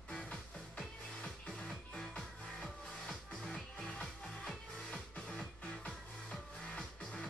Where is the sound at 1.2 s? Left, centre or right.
Centre.